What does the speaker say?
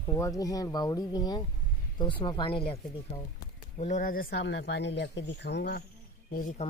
कुआं भी है, बावड़ी भी है, तो उसमें पानी लेके दिखाओ। बोलो राजा साहब मैं पानी लेके दिखाऊंगा, मेरी।